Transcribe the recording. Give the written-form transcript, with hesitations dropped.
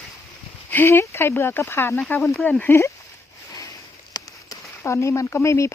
ใครเบื่อก็ผ่านนะคะเพื่อนๆ ตอนนี้มันก็ไม่มี